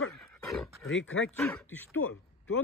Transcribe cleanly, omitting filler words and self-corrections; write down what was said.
Прекрати, ты что?